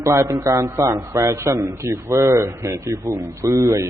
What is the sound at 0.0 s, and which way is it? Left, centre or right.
A man's voice, right.